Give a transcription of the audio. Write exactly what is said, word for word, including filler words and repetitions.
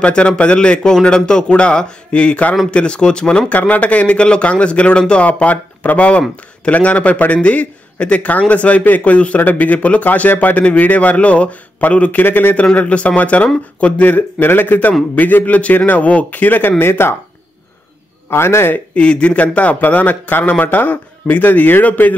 ప్రచారం ప్రజల్లో ఎక్కువ ఉండడంతో కూడా ఈ కారణం తెలుసుకోవచ్చు మనం. కర్ణాటక ఎన్నికల్లో కాంగ్రెస్ గెలవడంతో ఆ పార్ట్ ప్రభావం తెలంగాణపై పడింది. అయితే కాంగ్రెస్ వైపే ఎక్కువ చూస్తున్నారట బీజేపీలో. కాషాయ పార్టీని వీడే వారిలో పలువురు కీలక నేతలు ఉన్నట్లు సమాచారం. కొద్ది నెలల క్రితం బీజేపీలో చేరిన ఓ కీలక నేత ఆయన ఈ దీనికంతా ప్రధాన కారణమట. మిగతాది ఏడో పేజీ.